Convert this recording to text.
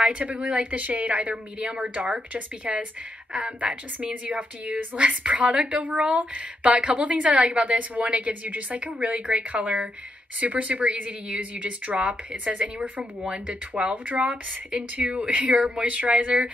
I typically like the shade either medium or dark just because that just means you have to use less product overall. But a couple of things that I like about this: one, it gives you just like a really great color. Super, super easy to use. You just drop, it says anywhere from 1 to 12 drops into your moisturizer.